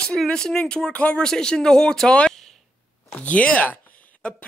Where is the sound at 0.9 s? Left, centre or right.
Left.